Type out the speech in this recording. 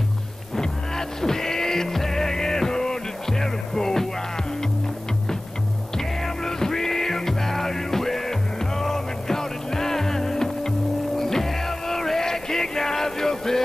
High speed hanging on the telephone wire. Gamblers real value in long and dotted line. Never recognize yourself.